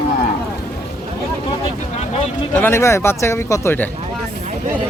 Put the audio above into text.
মানে ভাই বাচ্চা গাবি কত এটা?